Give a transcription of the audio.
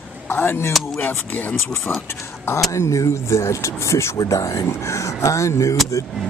I knew Afghans were fucked. I knew that fish were dying. I knew that